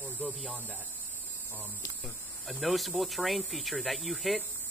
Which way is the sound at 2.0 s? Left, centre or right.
Centre.